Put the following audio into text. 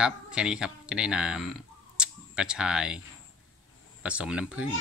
ครับแค่นี้ครับจะได้น้ำ กระชาย ผสมน้ำผึ้ง